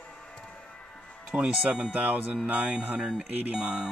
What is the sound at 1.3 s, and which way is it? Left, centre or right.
Speech, centre.